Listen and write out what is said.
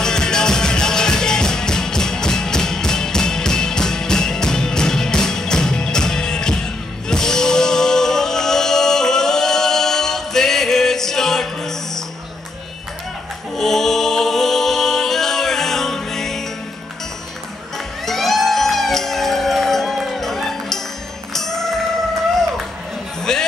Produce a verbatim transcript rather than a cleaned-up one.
And oh, there's darkness all around me.